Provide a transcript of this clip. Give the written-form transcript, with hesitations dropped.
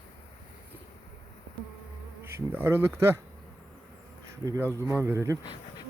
Şimdi aralıkta şuraya biraz duman verelim.